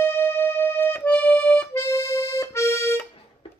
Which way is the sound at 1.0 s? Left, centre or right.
Left.